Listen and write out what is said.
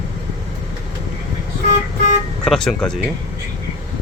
크락션까지.